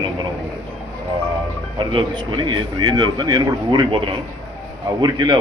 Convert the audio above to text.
మనం పరిధిలో తీసుకొని ఏం జరుగుతుంది. నేను కూడా ఊరికి పోతున్నాను. ఆ ఊరికి వెళ్ళి.